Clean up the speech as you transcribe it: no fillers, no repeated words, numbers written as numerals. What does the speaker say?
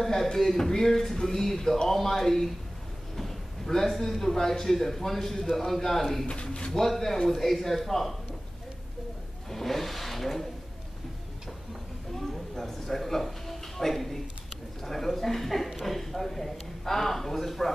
Had been reared to believe the Almighty blesses the righteous and punishes the ungodly, what then was Asaph problem? Amen. Amen. Now, Sister Echoes, no. Thank you, D. Sister Echoes? Okay. What was his problem?